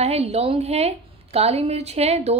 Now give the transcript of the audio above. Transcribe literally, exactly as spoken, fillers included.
है, लौंग है, काली मिर्च है, दो।